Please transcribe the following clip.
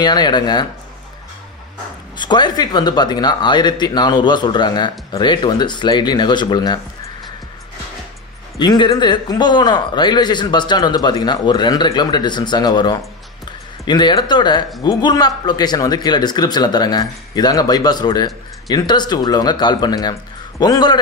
இடங்க. Square feet வந்து பார்த்தீங்கன்னா 1400 ரூவா சொல்கிறாங்க. ரேட் வந்து ஸ்லைட்லி நெகோஷியபிளுங்க. இங்கேருந்து Kumbakonam railway station bus stand வந்து பார்த்தீங்கன்னா ஒரு 2.5 கிலோமீட்டர் டிஸ்டன்ஸ் தாங்க வரும். இந்த இடத்தோட Google map location வந்து கீழே டிஸ்கிரிப்ஷனில் தரேங்க. இதாங்க bypass road. Interest உள்ளவங்க கால் பண்ணுங்கள். உங்களோட.